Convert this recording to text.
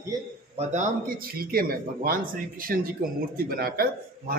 ये बादाम के छिलके में भगवान श्री कृष्ण जी को मूर्ति बनाकर।